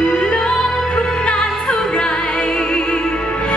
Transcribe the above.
ล้มคลุกคลานเท่าไร